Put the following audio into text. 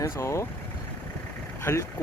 해서 밝고.